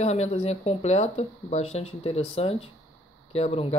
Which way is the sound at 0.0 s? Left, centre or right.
Left.